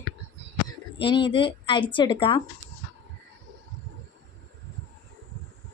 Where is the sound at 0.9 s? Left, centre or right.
Centre.